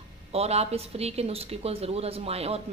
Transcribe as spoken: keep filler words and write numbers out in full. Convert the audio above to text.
और आप इस फ्री के नुस्खे को ज़रूर आजमाएँ और।